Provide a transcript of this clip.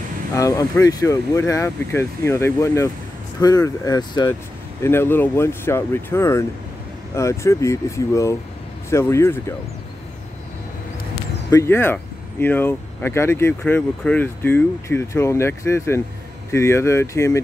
I'm pretty sure it would have, because, you know, they wouldn't have put her as such in that little one-shot return tribute, if you will, several years ago. But yeah, you know, I got to give credit where credit is due to the Turtle Nexus and to the other TMNT.